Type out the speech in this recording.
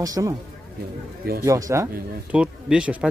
Yoshimi? Yosh. Yosh, a? 4-5 yosh.